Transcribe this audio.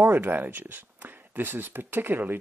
More advantages. This is particularly